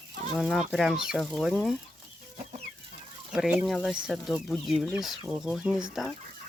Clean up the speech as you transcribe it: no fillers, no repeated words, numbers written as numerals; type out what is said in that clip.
Вона прямо сьогодні прийнялася до будівлі свого гнізда.